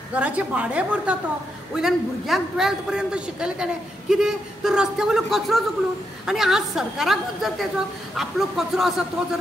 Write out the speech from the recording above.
घराचें भाडें भरता तो, वयल्यान भुरग्यांक 12th पर्यंत शिकयलें तेणें. कितें तर रस्त्या वयलो कचरो उखलून. आनी आज सरकाराकूच जर तेजो आपलो कचरो आसा तो जर.